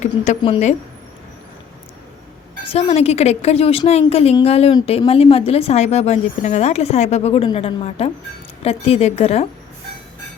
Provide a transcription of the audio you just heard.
ఇంతకుముందే. సో మనకి ఇక్కడ ఎక్కడ చూసినా ఇంకా లింగాలు ఉంటాయి. మళ్ళీ మధ్యలో సాయిబాబా అని చెప్పిన కదా, అట్లా సాయిబాబా కూడా ఉన్నాడు అనమాట ప్రతి దగ్గర.